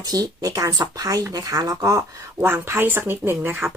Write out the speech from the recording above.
ธิในการสับไพ่นะคะ แล้วก็วางไพ่สักนิดหนึ่งนะคะ